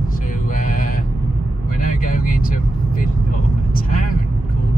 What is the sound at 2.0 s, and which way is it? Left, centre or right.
Vehicle, left.